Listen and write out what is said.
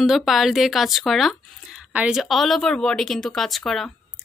সুন্দর পার্ল দিয়ে কাজ করা। আর এই যে all over body কিন্তু কাজ করা।